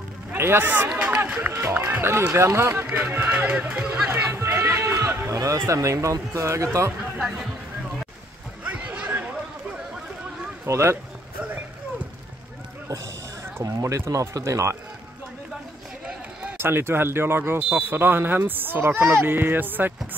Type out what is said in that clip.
Yes. Da er det liv igjen her. Da er det stemning blant gutta. Fordel. Åh, kommer de til en avslutning? Nei. Så er han litt uheldig å lage straffe da, en hens, og da kan det bli 6.